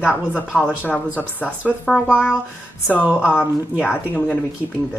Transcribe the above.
That was a polish that I was obsessed with for a while. So yeah, I think I'm going to be keeping this.